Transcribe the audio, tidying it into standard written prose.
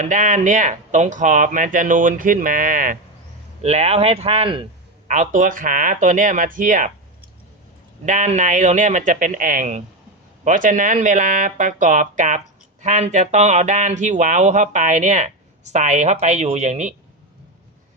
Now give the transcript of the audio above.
ด้านเนี้ยตรงขอบมันจะนูนขึ้นมา แล้วให้ท่านเอาตัวขาตัวเนี้ยมาเทียบ ด้านในตรงเนี้ยมันจะเป็นแอ่ง เพราะฉะนั้นเวลาประกอบกับท่านจะต้องเอาด้านที่เว้าเข้าไปเนี่ยใส่เข้าไปอยู่อย่างนี้